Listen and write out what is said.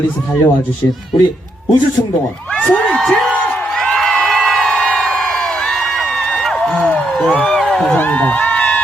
멀리서 달려와 주신 우리 우주총동원 소리 질러! 아, 네, 감사합니다.